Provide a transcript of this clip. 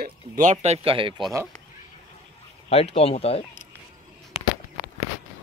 Dwarf type का है पौधा, हाइट कम होता है।